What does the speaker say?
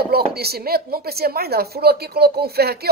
Bloco de cimento, não precisa mais nada. Furou aqui, colocou um ferro aqui,